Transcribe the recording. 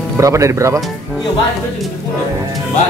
Berapa dari berapa? Iya, banyak, 70.